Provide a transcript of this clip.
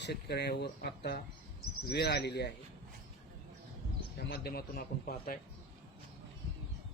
शेतकऱ्यावर आता वेळ आलेली आहे. या माध्यमातून आपण पाहताय.